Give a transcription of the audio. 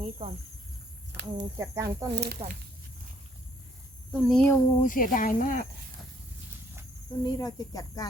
นี้ก่อน เอาจัดการต้นนี้ก่อน ต้นนี้โอ้เสียดายมาก ต้นนี้เราจะจัดการ